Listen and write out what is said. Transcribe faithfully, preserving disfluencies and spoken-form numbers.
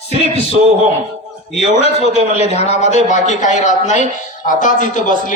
सिर्फ सोहम एवढंच होते म्हणले ध्यानामध्ये, बाकी काही राहत नाही. आताच इथं बसले.